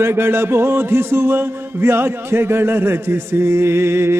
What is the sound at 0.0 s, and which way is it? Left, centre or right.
Music, right.